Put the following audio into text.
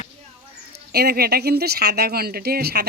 এই দেখো, এটা কিন্তু সাদা ঘন্ট, ঠিক আছে? সাদা।